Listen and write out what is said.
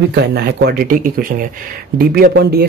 भी करना है क्वाड्रेटिक इक्वेशन है। dp upon dx।